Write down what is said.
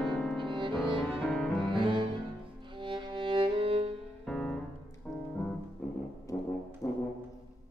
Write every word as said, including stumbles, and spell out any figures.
(no speech)